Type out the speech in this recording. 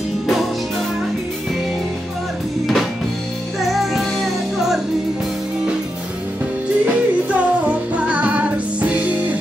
Možda i gori, te gori, ti dobar si.